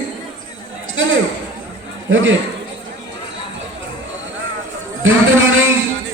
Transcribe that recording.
चलो, okay. Dontmani.